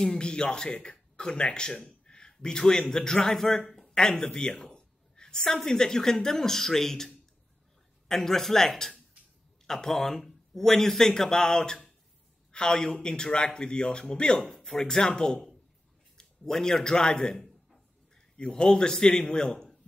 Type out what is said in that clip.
Symbiotic connection between the driver and the vehicle. Something that you can demonstrate and reflect upon when you think about how you interact with the automobile. For example, when you're driving, you hold the steering wheel.